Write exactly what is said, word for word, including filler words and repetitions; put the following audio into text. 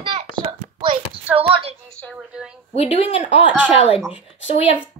So, wait, so what did you say we're doing? We're doing an art uh, challenge. So we have